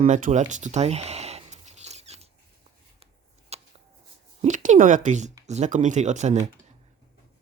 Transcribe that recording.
Meczu, lecz tutaj nikt nie miał jakiejś znakomitej oceny.